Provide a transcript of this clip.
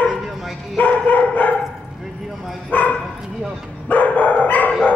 Good heel, Mikey. Good heel, Mikey. Mikey, heel. Heel.